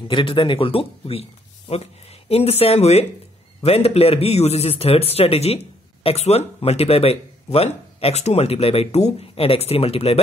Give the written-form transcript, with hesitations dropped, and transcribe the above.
Greater than equal to V. Okay. In the same way, when the player B uses his third strategy, x1 multiplied by 1, x2 multiplied by 2 and x3 multiplied by